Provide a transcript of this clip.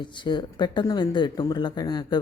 വെച്ച് പെട്ടെന്ന് വെന്ത് കിട്ടും ഉരുളക്കിഴങ്ങൊക്കെ.